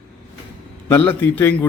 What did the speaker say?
നല്ല തീറ്റയും കൂടി.